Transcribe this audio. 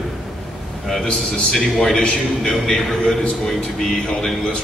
This is a citywide issue. No neighborhood is going to be held any less